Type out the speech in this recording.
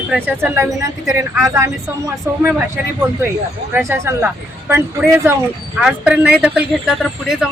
प्रशासनाला विनंती करेन, आज आम्ही सौम्य सौम्य भाषेने बोलतोय प्रशासनाला, पण पुढे जाऊन आजपर्यंत नाही दखल घेतला तर पुढे जाऊन.